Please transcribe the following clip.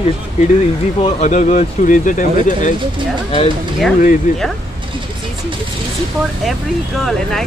It is easy for other girls to raise the temperature as you raise it. Yeah, it's easy. It's easy for every girl, and I.